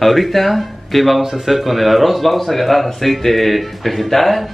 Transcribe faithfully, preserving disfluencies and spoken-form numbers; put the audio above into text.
Ahorita, ¿qué vamos a hacer con el arroz? Vamos a agarrar aceite vegetal.